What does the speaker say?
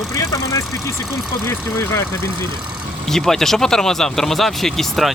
Но при этом она из 5 секунд по 200 выезжает на бензине. Єбать, а що по тормозам? Тормоза вообще якісь странні.